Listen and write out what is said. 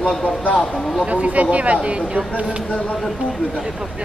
L'ha guardato, non l'ha voluto guardare, perché il Presidente della Repubblica.